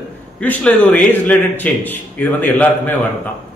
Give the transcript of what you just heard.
யூஸ்வலாக இது ஒரு age related change. இது வந்து எல்லாருக்குமே வரதான்.